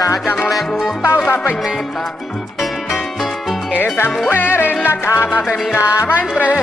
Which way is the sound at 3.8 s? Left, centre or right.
Left.